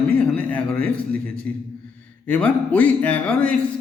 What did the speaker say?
আমি এখানে 11 এক্স লিখেছি। এবার ওই 11 এক্স।